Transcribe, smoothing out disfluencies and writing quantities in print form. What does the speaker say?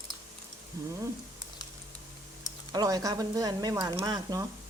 อร่อยค่ะเพื่อนๆ ไม่หวานมากเนาะ